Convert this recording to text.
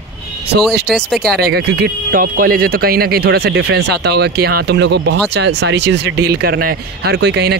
So stress पे क्या रहेगा, क्योंकि टॉप कॉलेज है तो कहीं ना कहीं थोड़ा सा डिफरेंस आता होगा कि हाँ तुम लोगों को बहुत सारी चीज़ों से डील करना है, हर कोई कहीं ना।